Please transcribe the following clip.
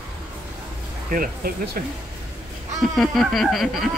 Taylor, look this way.